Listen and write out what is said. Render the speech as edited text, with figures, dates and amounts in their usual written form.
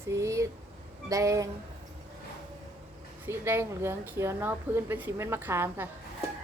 สี แดง สีแดงเหลืองเขียวเนาะพื้นเป็นสีเม็ดมะขามค่ะ